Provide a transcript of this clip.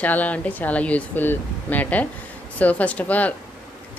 చాలా అంటే చాలా useful matter. So first of all,